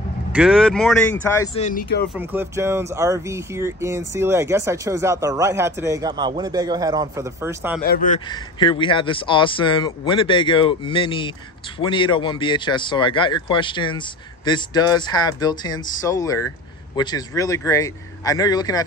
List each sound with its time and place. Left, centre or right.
0.3 s speech: centre; by 2.0 s left
2.1 s speech: centre
7.8 s speech: left
8.3 s speech: centre